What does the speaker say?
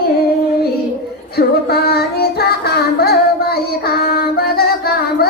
सुपारीचा खांब बाई खांब ग खांब.